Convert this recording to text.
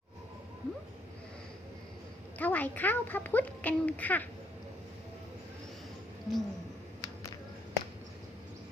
ถวายข้าวพระพุทธกันค่ะ นี่